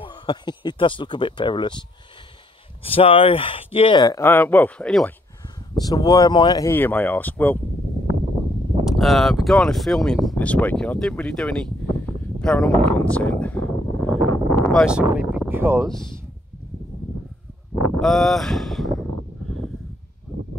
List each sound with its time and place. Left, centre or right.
0.0 s speech: centre
5.8 s speech: centre
8.8 s speech: centre
12.4 s a sound: centre
18.0 s speech: centre